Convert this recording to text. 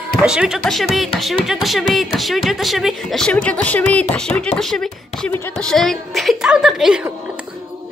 ტაში ბიჭო, ტაშები, ტაში ბიჭო, ტაშები, ტაში ბიჭო, ტაშები, ტაში ბიჭო, ტაშები, ტაში ბიჭო, ტაშები, ტაში ბიჭო, ტაშები. ტავდაყირო.